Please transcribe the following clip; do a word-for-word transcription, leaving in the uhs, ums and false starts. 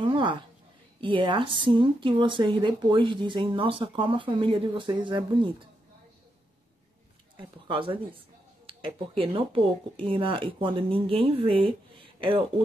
Um lar. E é assim que vocês depois dizem: nossa, como a família de vocês é bonita. É por causa disso. É porque no pouco e, na, e quando ninguém vê, é o